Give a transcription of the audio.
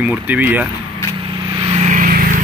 मूर्ति भी है।